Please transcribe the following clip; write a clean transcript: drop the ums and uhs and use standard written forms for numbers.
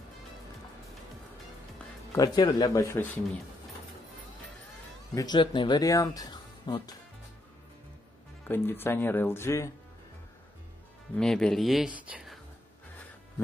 Квартира для большой семьи. Бюджетный вариант. Вот. Кондиционер LG. Мебель есть.